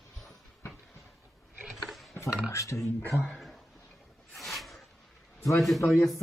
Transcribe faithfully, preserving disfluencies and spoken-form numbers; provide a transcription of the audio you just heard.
Fajna szczelinka. Słuchajcie, to jest.